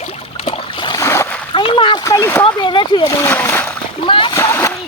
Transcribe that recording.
আমি মাছ খালি সব এনে থুয়ে দেবো। মাছ।